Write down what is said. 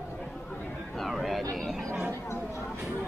Alrighty.